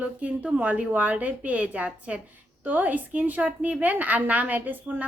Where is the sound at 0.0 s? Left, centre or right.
Right.